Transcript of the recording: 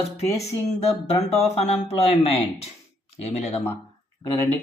Facing the brunt of unemployment. ఏమీ లేదమ్మా, ఇక్కడ రండి.